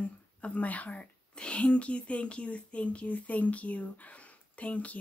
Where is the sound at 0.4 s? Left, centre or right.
Left.